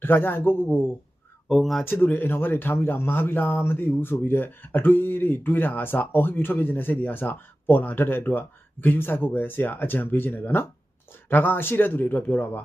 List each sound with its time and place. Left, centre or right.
0.0 s a man's voice: left
1.5 s speech: centre
1.8 s speech: left